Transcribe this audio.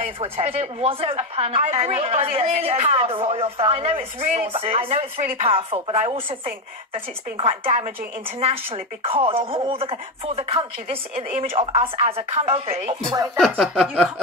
Were tested. But it wasn't a pan. I agree. It's really powerful. The royal family I know it's really powerful, but I also think that it's been quite damaging internationally because for the country, this the image of us as a country. Okay. Well, you can't.